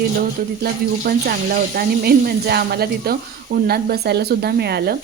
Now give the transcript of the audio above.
गेलो होतो तिथला व्ह्यू पण चांगला होता आणि मेन म्हणजे आम्हाला तिथं उन्हात बसायलासुद्धा मिळालं.